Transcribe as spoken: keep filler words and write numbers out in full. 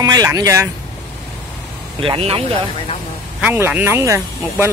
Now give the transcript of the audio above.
Máy lạnh kìa. Lạnh nóng kìa. Không, lạnh nóng kìa, một bên.